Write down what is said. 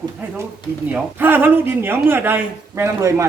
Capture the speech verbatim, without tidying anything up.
ขุดให้ทะลุดินเหนียว ถ้าทะลุดินเหนียวเมื่อใดแม่น้ำเลยมา